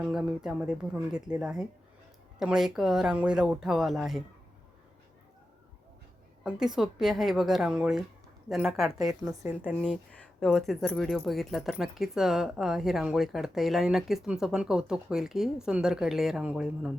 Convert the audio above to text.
रंग मी त्यामध्ये भरून घेतलेला आहे, त्यामुळे एक रांगोळीला उठाव आला आहे. अगदी सोपी आहे बघा रांगोळी. ज्यांना काढता येत नसेल त्यांनी व्यवस्थित जर व्हिडिओ बघितला तर नक्कीच ही रांगोळी काढता येईल आणि नक्कीच तुमचं पण कौतुक होईल की सुंदर काढली आहे रांगोळी म्हणून.